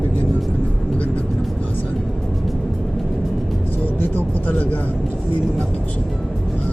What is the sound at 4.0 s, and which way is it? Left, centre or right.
Vehicle, left.